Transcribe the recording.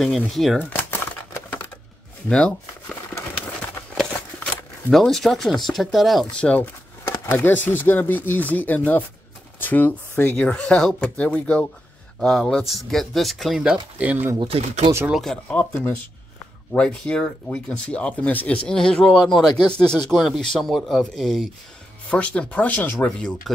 In here. No. No instructions. Check that out. So I guess he's going to be easy enough to figure out. But there we go. Let's get this cleaned up and we'll take a closer look at Optimus. Right here, we can see Optimus is in his robot mode. I guess this is going to be somewhat of a first impressions review.